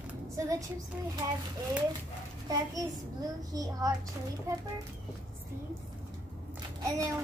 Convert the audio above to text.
So the chips we have is Takis Blue Heat Hot Chili Pepper. These. And then